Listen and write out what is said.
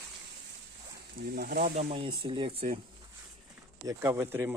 Винограда моєї селекції, яка витримує.